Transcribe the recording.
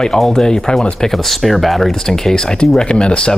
All day, you probably want to pick up a spare battery just in case. I do recommend a 7.